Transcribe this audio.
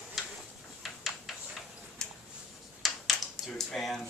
To expand.